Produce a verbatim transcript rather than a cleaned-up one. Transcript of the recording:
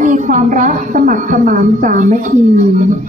มีความรักสมัครสมานสามัคคี